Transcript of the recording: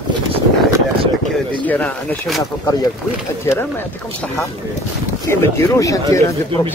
عندك des terrains، أنا شفنا في القرية قبيل un terrain، ما يعطيكم الصحة، ما ديروش un terrain de.